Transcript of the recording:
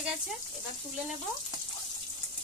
গেছে, এবার তুলে নেব।